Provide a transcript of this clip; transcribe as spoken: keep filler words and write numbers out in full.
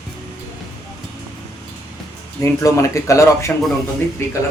దీంట్లో మనకి colour option కూడా ఉంటుంది, త్రీ కలర్స్.